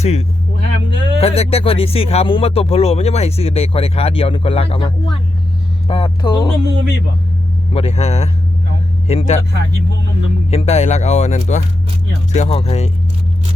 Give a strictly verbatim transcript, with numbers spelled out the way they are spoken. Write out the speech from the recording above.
ซื้อ กูห้ามเงย ก็แต่แต่ก่อนดิซื้อขาหมูมาต้มพะโล้มันยังไม่ให้ซื้อเด็กข่อยได้ขาเดียวนึงก็ลักเอามา มันจะอ้วน ปาดโท พวกนมมูมีบ่ บ่ได้หา เอา เห็นแต่ กูถ่ายกินพวกนมนะมึง เห็นแต่ลักเอาอันนั้นตัว เนี่ย เสื้อห้องให้